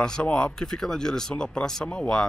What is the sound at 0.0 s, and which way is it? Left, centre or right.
Speech, left.